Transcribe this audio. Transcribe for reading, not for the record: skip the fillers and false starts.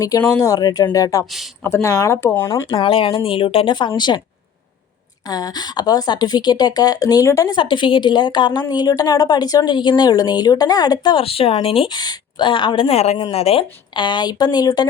ക്ഷമിക്കണമെന്ന് പറഞ്ഞിട്ടുണ്ട് കേട്ടോ. അപ്പം നാളെ പോകണം. നാളെയാണ് നീലൂട്ടന്റെ ഫങ്ഷൻ. അപ്പോൾ സർട്ടിഫിക്കറ്റൊക്കെ, നീലൂട്ടന് സർട്ടിഫിക്കറ്റ് ഇല്ല, കാരണം നീലൂട്ടൻ അവിടെ പഠിച്ചുകൊണ്ടിരിക്കുന്നേ ഉള്ളൂ. നീലൂട്ടന് അടുത്ത വർഷമാണിനി അവിടെ നിന്ന് ഇറങ്ങുന്നത്. ഇപ്പം നീലൂട്ടൻ.